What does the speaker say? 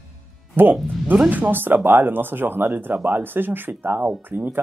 Bom, durante o nosso trabalho, a nossa jornada de trabalho, seja em hospital, clínica,